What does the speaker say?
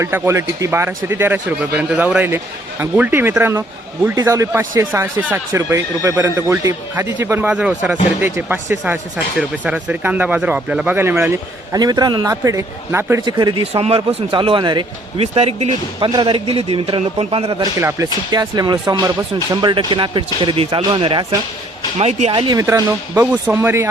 अल्टा quality ती 1200 ते 1300 रुपयेपर्यंत जाऊ राहिले. आणि गुलटी मित्रांनो, गुलटी चालू आहे 500, 600, 700 रुपयेपर्यंत गोलटी. खादीची पण बाजारभाव सरासरी त्याचे 500, 600, 700 रुपये सरासरी कांदा बाजारभाव आपल्याला बघायला मिळाली. आणि मित्रांनो, नाफेड आहे. नाफेडची खरेदी सोमवारपासून चालू होणार आहे. 20 तारीख दिली होती, 15 तारीख दिली होती मित्रांनो, पण 15 तारखेला आपल्या सुट्टी असल्यामुळे सोमवारपासून 100% नाफेडची खरेदी चालू होणार आहे असं माहिती आली मित्रांनो. बघू सोमवारी.